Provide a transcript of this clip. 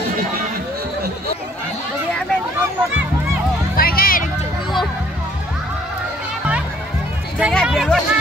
Quay cái được chữ luôn.